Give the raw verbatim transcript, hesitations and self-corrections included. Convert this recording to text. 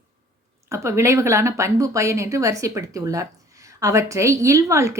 அப்போ விளைவுகளான பண்பு, பயன் என்று வரிசைப்படுத்தியுள்ளார். அவற்றை இல்வாழ்க்கை.